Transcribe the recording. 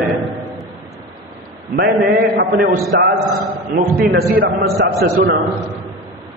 मैंने अपने उस्ताद मुफ्ती नसीर अहमद साहब से सुना।